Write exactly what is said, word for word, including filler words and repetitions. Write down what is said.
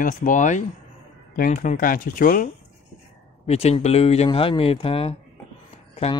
សបហើយអញ្ចឹងក្នុងការជួសជុលវាចេញពលឺអញ្ចឹងហើយមានថាខាង។